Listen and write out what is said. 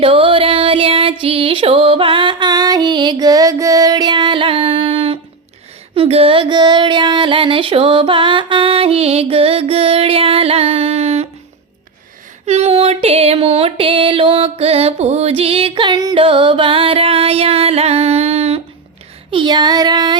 डोरल्याची शोभा आहे गगड्याला, गगड्याला न शोभा आहे गगड्याला. मोठे मोठे लोक पूजी खंडोबारायाला. या.